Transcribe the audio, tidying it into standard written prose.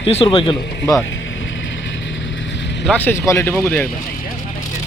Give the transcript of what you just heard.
30 रुपये किलो. बर, द्राक्षाची क्वालिटी बघू दे एकदा.